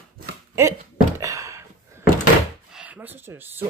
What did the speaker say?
My sister is so.